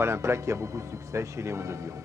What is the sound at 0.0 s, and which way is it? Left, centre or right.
A man's voice, right.